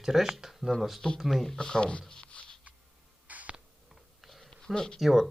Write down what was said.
Решт на наступний аккаунт. Ну і от.